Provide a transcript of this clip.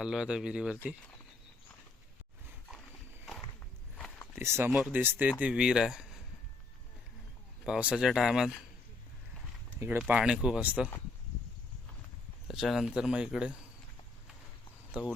चाललो आता विहिरीवरती. ती समोर दिसते ती विहीर आहे. पावसाच्या टायमात इकडे पाणी खूप असतं. त्याच्यानंतर मग इकडे आता.